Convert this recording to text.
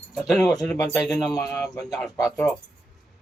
Tatanong ko sino bantay doon ng mga bandang alas 4.